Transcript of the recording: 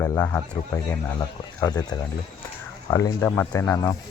ಎಲ್ಲ 10 ರೂಪಾಯಿಗೆ 4, ಯಾವುದೇ ತಗೊಳ್ಳಿ. ಅಲ್ಲಿಂದ ಮತ್ತೆ ನಾನು.